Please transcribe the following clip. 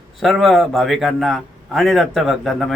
सर्व भाविकांना आणि दत्तभक्तांना.